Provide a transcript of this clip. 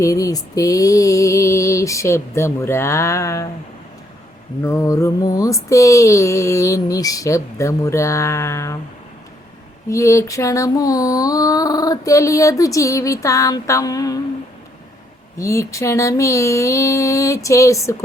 తెరిస్తే శబ్దమురా, నోరు మూస్తే నిశ్శబ్దమురా. ఏ క్షణమో తెలియదు జీవితాంతం, ఈ క్షణమే చేసుకో.